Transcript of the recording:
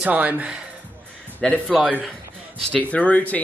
Time. Let it flow. Stick to the routine.